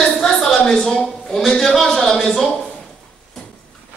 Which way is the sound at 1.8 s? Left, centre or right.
Centre.